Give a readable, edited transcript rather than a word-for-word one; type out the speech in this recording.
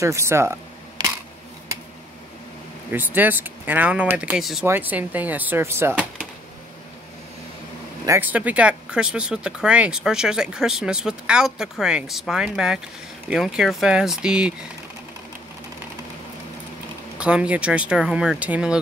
Surf's Up. Here's disc, and I don't know why the case is white, same thing as Surf's Up. Next up, we got Christmas with the Kranks, or should I say Christmas without the Kranks. Spine back. We don't care if it has the Columbia TriStar Home Entertainment logo.